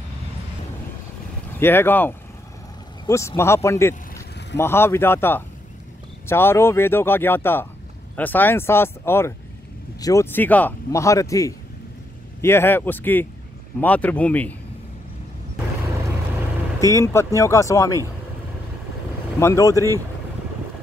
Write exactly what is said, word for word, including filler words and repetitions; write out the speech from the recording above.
यह गांव उस महापंडित, महाविधाता, चारों वेदों का ज्ञाता, रसायन शास्त्र और ज्योतिषी का महारथी, यह है उसकी मातृभूमि। तीन पत्नियों का स्वामी, मंदोदरी।